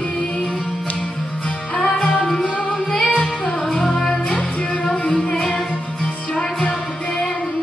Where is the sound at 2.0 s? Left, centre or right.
Left.